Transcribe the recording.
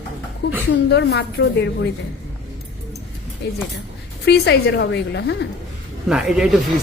খুব সুন্দর, মাত্র 1.5 ভরিতে। এই যেটা ফ্রি সাইজের হবে এগুলো, হ্যাঁ? না, এটা ফ্রি।